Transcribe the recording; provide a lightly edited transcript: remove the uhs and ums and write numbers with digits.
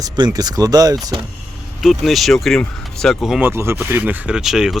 Спинки складаються. Тут нижче, окрім всякого мотлоху і потрібних речей,